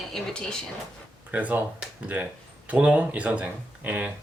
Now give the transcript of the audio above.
Invitation. 그래서 이제 도농 이 선생의.